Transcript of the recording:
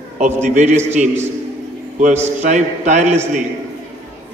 Of the various teams who have strived tirelessly.